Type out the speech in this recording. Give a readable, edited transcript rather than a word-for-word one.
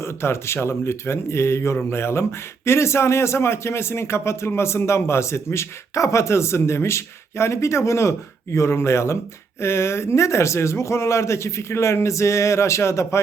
Tartışalım lütfen, yorumlayalım. Birisi Anayasa Mahkemesi'nin kapatılmasından bahsetmiş. Kapatılsın demiş. Yani bir de bunu yorumlayalım. Ne dersiniz bu konulardaki fikirlerinizi eğer aşağıda